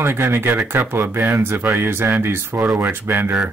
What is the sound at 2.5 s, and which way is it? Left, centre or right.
Speech, centre.